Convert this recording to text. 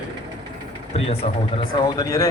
ಪ್ರಿಯ ಸಹೋದರ ಸಹೋದರಿಯರೇ.